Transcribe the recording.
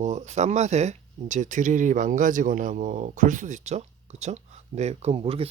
싼 맛에 이제 드릴이 망가지거나 뭐 그럴 수도 있죠. 그쵸? 근데 그건 모르겠어요.